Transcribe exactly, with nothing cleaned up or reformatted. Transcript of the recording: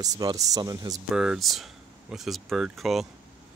It's about to summon his birds with his bird call.